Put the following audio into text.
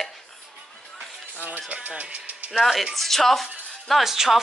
Now it's what time? Now it's 12. Now it's 12.